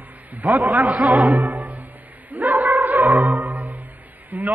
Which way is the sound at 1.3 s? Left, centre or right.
Right.